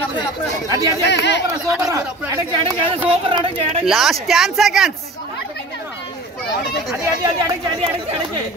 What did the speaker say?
Last 10 seconds.